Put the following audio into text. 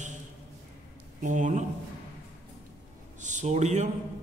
On sodium.